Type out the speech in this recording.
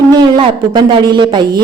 മുന്നേയുള്ള അപ്പൂപ്പൻ താടിയിലെ പയ്യെ.